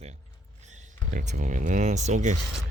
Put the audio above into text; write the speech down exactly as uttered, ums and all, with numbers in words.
네. 이렇게 보면은 속에.